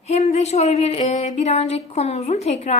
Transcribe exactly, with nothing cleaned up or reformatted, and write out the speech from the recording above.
Hem de şöyle bir, bir önceki konumuzun tekrar.